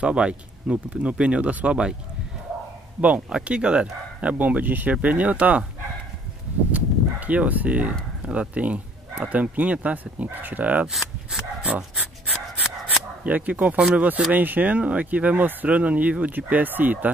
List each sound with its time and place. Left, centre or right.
0.0 s speech: centre
3.0 s speech: centre
6.7 s a sound: centre
8.2 s speech: centre
10.9 s speech: centre
11.6 s a sound: centre
13.2 s speech: centre